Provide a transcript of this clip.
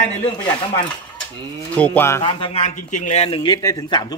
ในเรื่องประหยัดน้ำมัน ถูกกว่า ตามทางงานจริงๆเลย1 ลิตรได้ถึง3ชั่ว